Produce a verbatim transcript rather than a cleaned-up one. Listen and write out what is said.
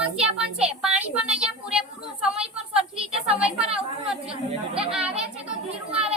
સમસ્યા પણ છે. પાણી પણ અહીંયા પૂરેપૂરું સમય પર, સરખી રીતે સમય પર આવતું નથી ને આવે છે તો ધીરું આવે.